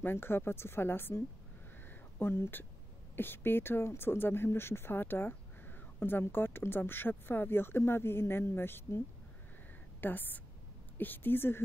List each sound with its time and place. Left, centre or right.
0.0 s a woman's voice: left